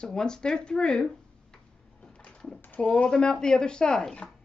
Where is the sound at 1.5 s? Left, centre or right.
Centre.